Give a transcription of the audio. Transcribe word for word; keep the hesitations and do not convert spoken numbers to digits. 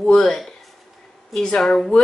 Wood. These are wood.